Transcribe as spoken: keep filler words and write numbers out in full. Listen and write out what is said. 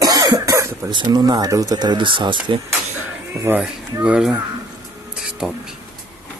Tá parecendo o Naruto atrás do Sasuke, hein? Vai, agora stop.